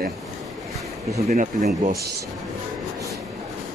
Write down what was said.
Susundin natin yung boss.